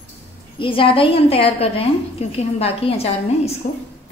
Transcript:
ये ज़्यादा ही हम तैयार कर रहे हैं क्योंकि हम बाकी अचार में इसको।